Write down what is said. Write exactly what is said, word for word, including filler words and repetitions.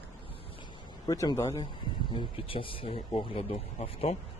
Потім далі, під час огляду авто.